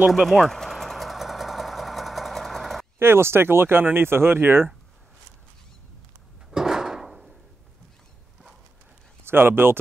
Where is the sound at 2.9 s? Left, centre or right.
Right.